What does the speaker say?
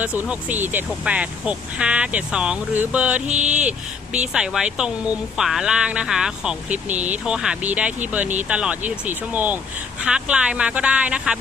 0647686572 หรือเบอร์ที่บีใส่ไว้ตรงมุมขวาล่างนะคะ ของคลิปนี้โทรหาบีได้ที่เบอร์นี้ตลอด 24 ชั่วโมง ทักไลน์มาก็ได้นะคะ